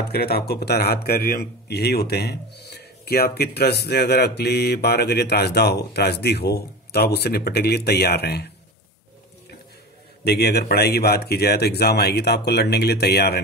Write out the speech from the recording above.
बात करें तो आपको पता राहत कार्य यही होते हैं कि आपकी तरह से अगर अगली बार अगर ये त्रासदी हो तो आप उससे निपटने के लिए तैयार रहें। देखिए, अगर पढ़ाई की बात की जाए तो एग्जाम आएगी तो आपको लड़ने के लिए तैयार रहना।